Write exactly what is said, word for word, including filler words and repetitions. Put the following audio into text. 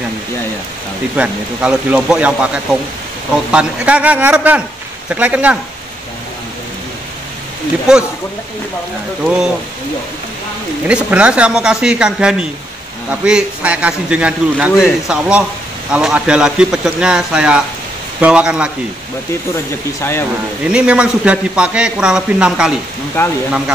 Iya, iya. Tiban itu kalau di Lombok yang pakai tong rotan. Eh, Kang, Kang, ngarep, Kang. Cekleken, Kang. Dipus. Nah, itu ini sebenarnya saya mau kasih Kang Dani, tapi saya kasih jenengan dulu. Nanti insya Allah kalau ada lagi pecutnya saya bawakan lagi. Berarti itu rezeki saya berarti. Nah, Ini memang sudah dipakai kurang lebih enam kali. Enam kali ya. enam.